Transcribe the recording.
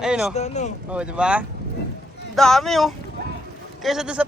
Ayun oh. Oh, di ba? Ang dami oh. Kaysa doon sa